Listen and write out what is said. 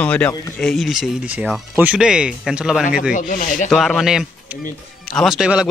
নহয় দিয়ক, এই ই দিছে, ই দিছে। অঁ, কৈছোঁ দেই, টেনশ্যন ল'বা নালাগে তুই। তো আৰু মানে আৱাজটো এইফালে।